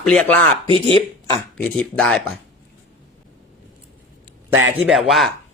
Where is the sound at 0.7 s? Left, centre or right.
Left.